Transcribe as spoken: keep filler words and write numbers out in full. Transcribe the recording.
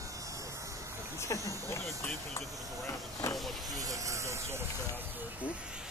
The one thing with gates when you get to the ground, it's so much feels like you're going so much faster. Hmm?